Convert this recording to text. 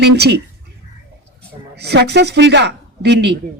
నుంచి సక్సెస్ఫుల్ గా దీన్ని.